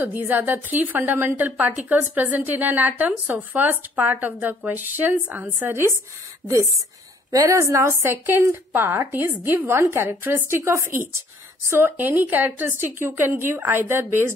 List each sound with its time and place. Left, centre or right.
0.0 s a woman's voice: right
5.7 s a woman's voice: right